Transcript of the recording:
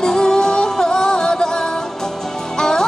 るほど。